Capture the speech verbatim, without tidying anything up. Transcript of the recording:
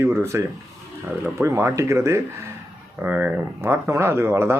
ஒரு விஷயம். அதில் போய் மாட்டிக்கிறதே, மாட்டினோம்னா அது அவ்வளோதான்.